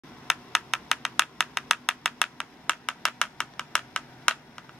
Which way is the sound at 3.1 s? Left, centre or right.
Centre.